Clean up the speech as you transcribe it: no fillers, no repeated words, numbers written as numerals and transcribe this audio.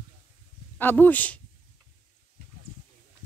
Abush.